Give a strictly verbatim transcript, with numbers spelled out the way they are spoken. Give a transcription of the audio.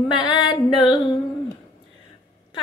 Mano.